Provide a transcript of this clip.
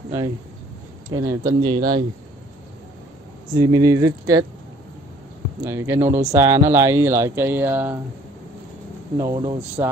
Đây, cây này tên gì đây? Jiminy Cricket. Này cây Nodosa nó lai lại cây Nodosa.